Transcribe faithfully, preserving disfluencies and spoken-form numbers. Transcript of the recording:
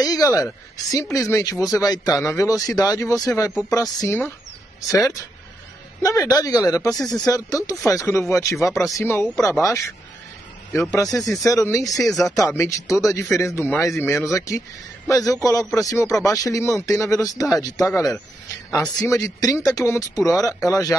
Aí, galera, simplesmente você vai estar na velocidade e você vai pôr pra cima, certo? Na verdade, galera, pra ser sincero, tanto faz quando eu vou ativar pra cima ou pra baixo. Eu, pra ser sincero, eu nem sei exatamente toda a diferença do mais e menos aqui, mas eu coloco pra cima ou pra baixo, ele mantém na velocidade, tá, galera? Acima de trinta quilômetros por hora, ela já